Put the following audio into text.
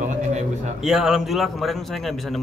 Banget nih Hayabusa. Ya alhamdulillah kemarin saya nggak bisa.